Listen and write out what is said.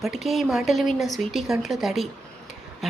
అప్పటికే ఈ మాటలు విన్న స్వీటీ కంట్లో తడి.